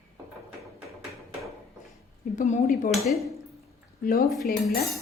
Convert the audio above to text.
இப்போ மூடி போட்டு லோ ஃப்ளேமில்.